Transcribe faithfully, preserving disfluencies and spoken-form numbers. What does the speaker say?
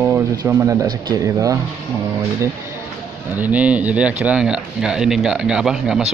Oh, cucu mendadak sakit gitu. Oh, jadi jadi ini jadi akhirnya nggak nggak ini nggak nggak apa nggak masuk.